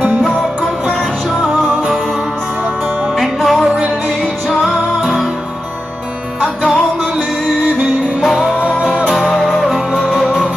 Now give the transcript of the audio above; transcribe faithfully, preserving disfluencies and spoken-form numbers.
No confessions and no religion. I don't believe in more love.